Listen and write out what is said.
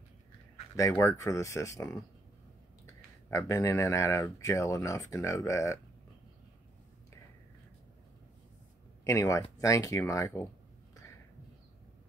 They work for the system. I've been in and out of jail enough to know that. Anyway, thank you, Michael.